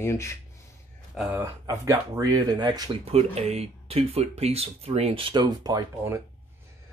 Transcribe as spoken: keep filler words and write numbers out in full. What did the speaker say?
Inch. Uh, I've got rid and actually put a two foot piece of three inch stovepipe on it.